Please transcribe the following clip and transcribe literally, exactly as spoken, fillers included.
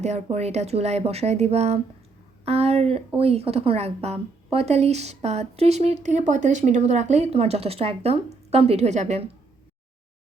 দেওয়ার পর এটা চুলায় বসায় দিবা। আর ওই কতক্ষণ রাখবা, পঁয়তাল্লিশ বা ত্রিশ মিনিট থেকে পঁয়তাল্লিশ মিনিটের মতো রাখলেই তোমার যথেষ্ট, একদম কমপ্লিট হয়ে যাবে।